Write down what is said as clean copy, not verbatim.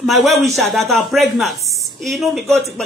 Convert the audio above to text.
My well-wisher that are pregnant. Inú mi kò ti.